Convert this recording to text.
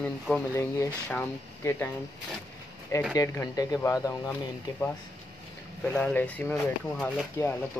इनको मिलेंगे शाम के टाइम, 1-1.5 घंटे के बाद आऊँगा मैं इनके पास। फ़िलहाल एसी में बैठूँ, हालत क्या हालत।